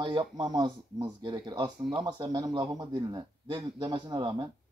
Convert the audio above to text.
Yapmamamız gerekir aslında ama sen benim lafımı dinle demesine rağmen.